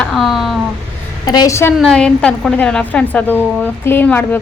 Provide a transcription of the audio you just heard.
Ration ಏನು ತಂದ್ಕೊಂಡಿದ್ದೀನಲ್ಲ friends, ಅದು clean ಮಾಡಬೇಕು.